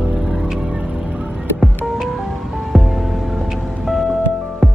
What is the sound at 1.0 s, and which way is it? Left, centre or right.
Music, right.